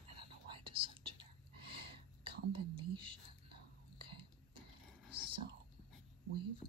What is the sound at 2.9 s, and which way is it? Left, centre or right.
Whispering, centre.